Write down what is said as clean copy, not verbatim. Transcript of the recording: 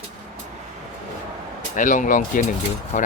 ไหนลองเกียร์หนึ่งดูเขา